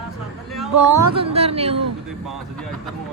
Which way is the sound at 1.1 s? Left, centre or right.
Centre.